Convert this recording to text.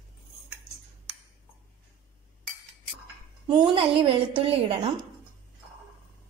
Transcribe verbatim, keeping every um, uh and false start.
മൂന്നല്ലി വെളുത്തുള്ളി ഇടണം.